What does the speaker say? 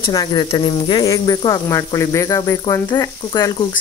ಚೆನ್ನಾಗಿರುತ್ತೆ. ನಿಮಗೆ ಹೇಗೆ ಬೇಕೋ ಹಾಗೆ ಮಾಡ್ಕೊಳ್ಳಿ. ಬೇಗ ಬೇಕು ಅಂದರೆ ಕುಕ್ಕರಲ್ಲಿ ಕೂಗಿಸಿ.